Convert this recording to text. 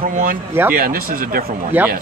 One? Yep. Yeah, and this is a different one. Yep.